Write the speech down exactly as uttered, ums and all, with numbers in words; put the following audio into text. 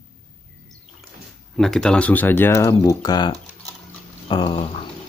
Nah, kita langsung saja buka uh,